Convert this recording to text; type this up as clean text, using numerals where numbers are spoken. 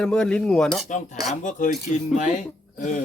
เอิ้นลิ้นงัวเนาะ ต้องถามว่าเคยกินไหมเออ